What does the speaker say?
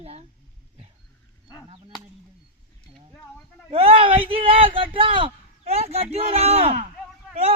ஏ வைத்தியரே கட்டா, ஏ கட்டிடா.